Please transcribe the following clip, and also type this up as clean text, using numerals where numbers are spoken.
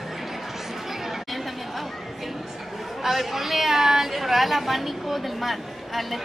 También, wow. A ver, ponle al coral abanico del mar. Al